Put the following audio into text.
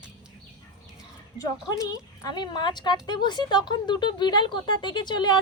যখনই আমি মাছ কাটতে বসি তখন দুটো বিড়াল কোথা থেকে চলে।